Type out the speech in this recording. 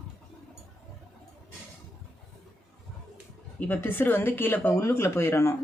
இப்போ பிசுறு வந்து கீழே இப்போ உள்ளுக்குள்ளே போயிடணும்.